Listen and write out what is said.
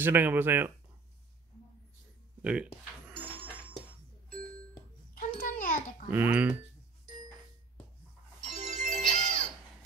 실행해 보세요. 여기. 천천히 해야 될까요?